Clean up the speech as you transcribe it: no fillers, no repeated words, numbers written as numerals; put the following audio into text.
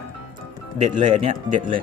เด็ดเลยอันเนี้ยเด็ดเลย